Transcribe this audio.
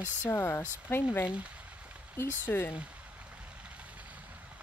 Så springvand i søen.